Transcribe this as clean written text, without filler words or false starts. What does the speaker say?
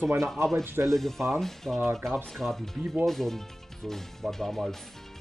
Zu meiner Arbeitsstelle gefahren. Da gab es gerade einen Biber, so war damals.